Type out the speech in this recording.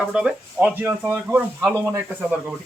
কাপড় হবে অরিজিনাল সালোয়ার কাপড়, ভালো মানের একটা সালোয়ার কাপড়।